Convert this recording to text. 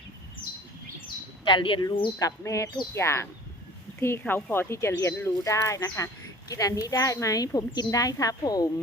จะเรียนรู้กับแม่ทุกอย่าง ที่เขาพอที่จะเรียนรู้ได้นะคะ กินอันนี้ได้ไหมผมกินได้ครับผม